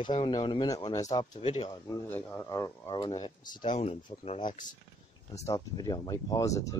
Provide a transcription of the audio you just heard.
I found now in a minute when I stop the video, like, or when I sit down and fucking relax and stop the video, I might pause it till.